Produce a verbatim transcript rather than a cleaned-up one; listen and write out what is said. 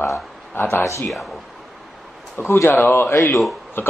အာသာရှိတာပေါ့။ အခုကျတော့ အဲ့လိုအ